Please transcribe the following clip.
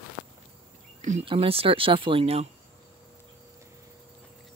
I'm going to start shuffling now.